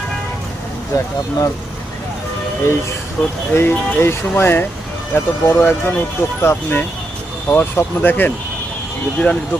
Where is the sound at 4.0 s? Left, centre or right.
Left.